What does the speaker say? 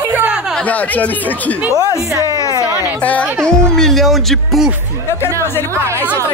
Nath, olha isso aqui. Ô, Zé! É 1 milhão de puff. Eu quero fazer ele parar e